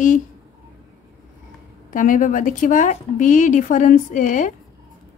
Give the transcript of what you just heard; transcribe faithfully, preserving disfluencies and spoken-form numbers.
ତ ଆମେ ଏବେ ଦେଖିବା ବି ଡିଫରେନ୍ସ ଏ।